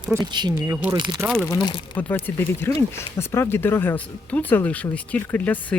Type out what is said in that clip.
Просто начиння його розібрали, воно по 29 гривень, насправді дороге. Тут залишились тільки для сиру.